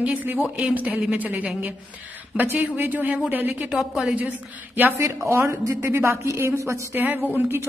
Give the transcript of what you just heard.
इसलिए वो एम्स दिल्ली में चले जाएंगे। बचे हुए जो हैं वो दिल्ली के टॉप कॉलेजेस या फिर और जितने भी बाकी एम्स बचते हैं वो उनकी।